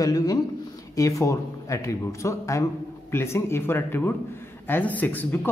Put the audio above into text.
Value in a4 attribute. So I am placing a4 attribute as 6.